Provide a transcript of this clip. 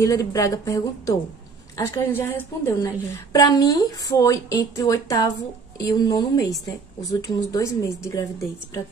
Hilary Braga perguntou. Acho que a gente já respondeu, né? Pra mim, foi entre o oitavo e o nono mês, né? Os últimos 2 meses de gravidez. Pra